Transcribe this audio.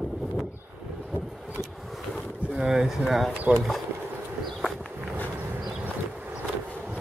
Sina Apple.